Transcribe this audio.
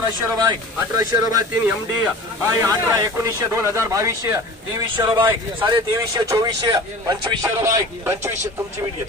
1800 रुपये, 1800 रुपये, 3 MD आहे 18, 1900, 2000, 2200, 2300 रुपये, 2350, 2400, 2500 रुपये, 2500 तुमची व्हिडिओ.